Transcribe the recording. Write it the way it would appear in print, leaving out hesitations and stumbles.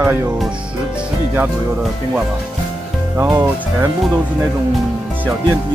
大概有十几家左右的宾馆吧，然后全部都是那种小电梯。